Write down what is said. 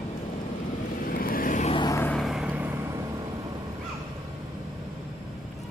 (no speech)